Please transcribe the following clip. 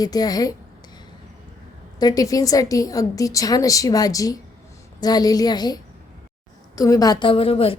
घेते आहे. तर टिफिनसाठी अगदी छान अशी भाजी झालेली आहे. तुम्ही भाताबरोबर.